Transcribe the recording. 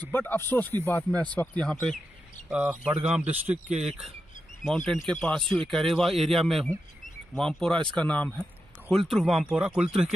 But अफसोस की बात, मैं इस वक्त यहाँ पे बडगाम डिस्ट्रिक्ट के एक माउंटेन के पास ही एक अरेवा एरिया में हूँ। वामपोरा इसका नाम है, कुलतृह वामपोरा। कुलतृह के